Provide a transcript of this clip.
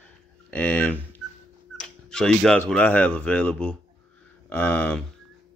And show you guys what I have available.